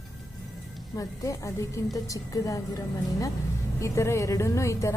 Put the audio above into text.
ಮತ್ತು ಅದಕ್ಕಿಂತ ಚಿಕ್ಕದಾಗಿರೋ ಮಣಿನ ಈ ಥರ ಎರಡನ್ನೂ ಈ ಥರ.